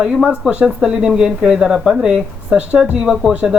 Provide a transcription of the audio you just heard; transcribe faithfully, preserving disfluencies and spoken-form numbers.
Five marks ಕ್ವಶನ್ಸ್ದಲ್ಲಿ ನಿಮ್ಗೆ ಏನು ಕೇಳಿದಾರಪ್ಪ ಅಂದರೆ, ಸಸ್ಯ ಜೀವಕೋಶದ.